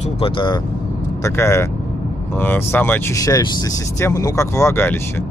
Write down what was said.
Суп — это такая самоочищающаяся система, ну, как влагалище.